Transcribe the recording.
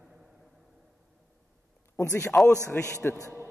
Und sich ausrichtet.